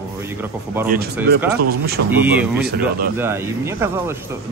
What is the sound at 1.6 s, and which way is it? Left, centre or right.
Speech, right.